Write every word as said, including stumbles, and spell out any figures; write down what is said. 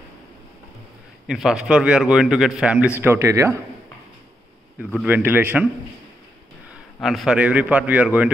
In first floor we are going to get family sit out area with good ventilation, and for every part we are going to